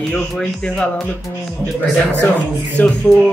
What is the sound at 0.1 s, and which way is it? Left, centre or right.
Speech, centre.